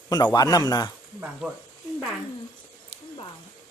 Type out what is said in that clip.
มันออกหวานน้ำนะ มันบางโพด มันบาง มันบาง